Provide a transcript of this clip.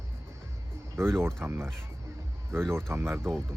Böyle ortamlar, böyle ortamlarda oldum.